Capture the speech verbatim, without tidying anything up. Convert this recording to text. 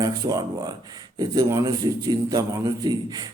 একশো আটবার। এতে মানসিক চিন্তা, মানসিক।